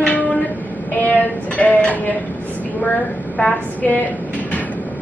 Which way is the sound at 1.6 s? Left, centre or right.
Left.